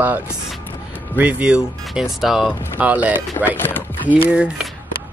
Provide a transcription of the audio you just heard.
Box, review, install, all that right now. Here.